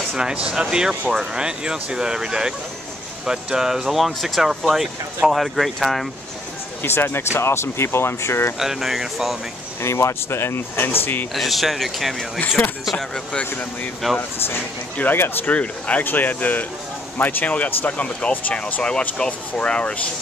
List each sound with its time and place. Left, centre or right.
0.1 s speech: centre
6.8 s speech: left
8.5 s speech: centre
9.8 s speech: left
11.3 s speech: centre
12.4 s speech: left
14.0 s speech: centre
15.1 s speech: left
15.5 s speech: left
16.0 s speech: left
18.8 s speech: centre